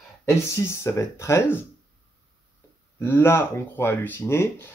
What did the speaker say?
L6, ça va être 13. Là, on croit halluciner.